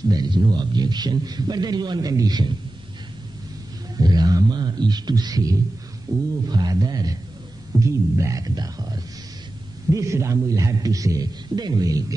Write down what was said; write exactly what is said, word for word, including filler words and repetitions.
There is no objection, but there is one condition. Rama is to say, "Oh father, give back the horse." This Ram will have to say, then we will.